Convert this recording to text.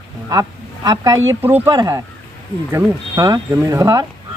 आपका ये प्रॉपर है? ये जमीन? हाँ, जमीन घर।